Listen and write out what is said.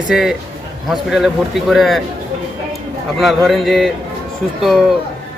এসে হসপিটালে ভর্তি করে আপনার ধরেন যে সুস্থ।